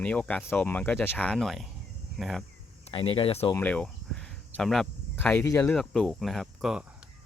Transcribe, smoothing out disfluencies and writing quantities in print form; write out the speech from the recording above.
นี้โอกาสโทรมมันก็จะช้าหน่อย นะครับอันนี้ก็จะโทรมเร็ว สำหรับใครที่จะเลือกปลูกนะครับ ก็